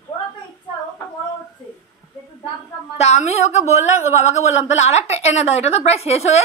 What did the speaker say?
তা আমি ওকে বললাম, ও বাবাকে বললাম তাহলে আর একটা এনে দাও, এটা তো প্রায় শেষ হয়ে।